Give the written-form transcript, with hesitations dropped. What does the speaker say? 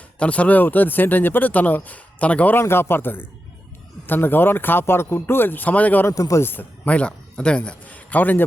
తను సర్వే అవుతుంది. At the same time చెప్పంటే తన గౌరవాన్ని కాపాడుతుంది. తన గౌరవాన్ని కాపాడుకుంటూ సమాజ గౌరవాన్ని పెంపొందిస్తుంది మహిళ. అర్థమైందా? కాబట్టి నేను.